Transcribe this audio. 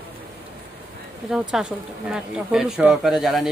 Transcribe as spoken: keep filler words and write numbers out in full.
এটা হচ্ছে আসলটা, ম্যাটটা হলুদ সহকারে যারা।